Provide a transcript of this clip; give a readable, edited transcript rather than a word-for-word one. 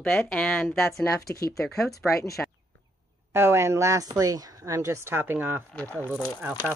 Bit, and that's enough to keep their coats bright and shiny. Oh, and lastly, I'm just topping off with a little alfalfa.